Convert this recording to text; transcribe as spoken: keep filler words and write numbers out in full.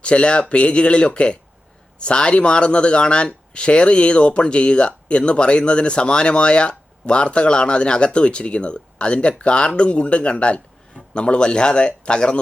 ചില പേജുകളിലൊക്കെ സാരി മാറുന്നത് കാണാൻ ഷെയർ ചെയ്ത് ഓപ്പൺ ചെയ്യുക എന്ന് പറയുന്നതിന് സമാനമായ വാർത്തകളാണ് അതിനകത്ത് വെച്ചിരിക്കുന്നത്. അതിന്റെ കാർഡും ഗുണ്ടും കണ്ടാൽ നമ്മൾ വല്ലാതെ തകർന്നു.